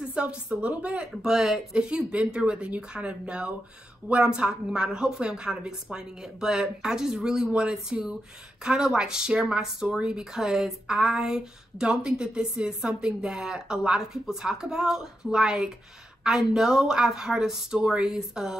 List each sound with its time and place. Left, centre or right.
0.1 s a woman's voice: centre
1.2 s speech: centre